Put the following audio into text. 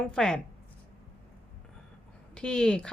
แฝด ที่